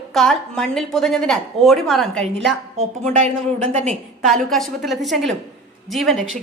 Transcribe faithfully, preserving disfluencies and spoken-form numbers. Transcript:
കാൽ മണ്ണിൽ പുതഞ്ഞതിനാൽ ഓടിമാറാൻ കഴിഞ്ഞില്ല. ഒപ്പമുണ്ടായിരുന്നവർ ഉടൻ തന്നെ താലൂക്ക് ആശുപത്രിയിൽ എത്തിച്ചെങ്കിലും ജീവൻ രക്ഷിക്കാൻ.